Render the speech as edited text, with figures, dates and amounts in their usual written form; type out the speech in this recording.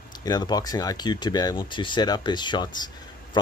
You know, the boxing IQ to be able to set up his shots.